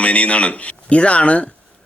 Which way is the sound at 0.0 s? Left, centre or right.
Left.